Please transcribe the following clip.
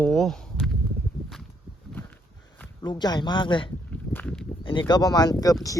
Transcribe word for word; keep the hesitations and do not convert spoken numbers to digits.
ลูกใหญ่มากเลย อันนี้ก็ประมาณเกือบขีด